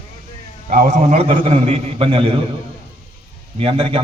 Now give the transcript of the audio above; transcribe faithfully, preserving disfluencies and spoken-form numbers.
అవసరం ఉన్న వాళ్ళకి జరుగుతూనే ఉంది, ఇబ్బంది ఏం లేదు. మీ అందరికీ.